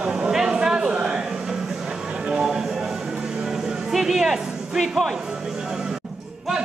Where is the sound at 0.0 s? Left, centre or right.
Centre.